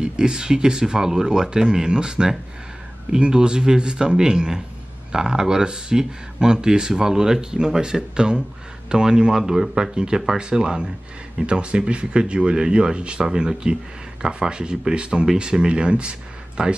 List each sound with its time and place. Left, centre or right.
0.0 s speech: centre